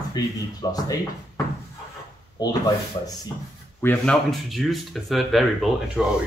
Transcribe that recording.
3b plus 8, all divided by c. We have now introduced a third variable into our